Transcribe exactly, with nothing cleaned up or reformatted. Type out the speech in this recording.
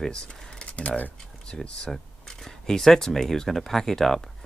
It's, you know, if it's. Uh, he said to me he was going to pack it up.